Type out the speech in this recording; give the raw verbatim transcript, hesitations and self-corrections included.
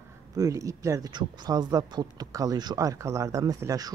Böyle iplerde çok fazla potluk kalıyor şu arkalarda. Mesela şu.